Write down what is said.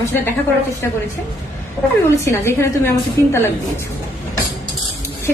আমার সাথে দেখা করার চেষ্টা করেছে। আমি বলেছি না, যেখানে তুমি আমাকে 3 তালাক দিয়েছো।